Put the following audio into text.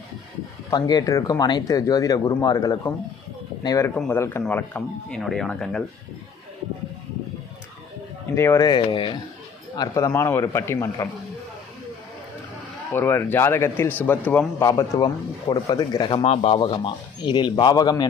பங்கேற்றிருக்கும் அனைத்து ஜோதிட குருமார்களுக்கும் அனைவருக்கும் முதல் கண் வணக்கம், என்னுடைய வணக்கங்கள். இன்றைய ஒரு அற்புதமான ஒரு பட்டிமன்றம். ஒருவர் ஜாதகத்தில் சுபத்துவம் பாபத்துவம் கொடுப்பது கிரகமா பாவகமா? இதில் பாவகம்.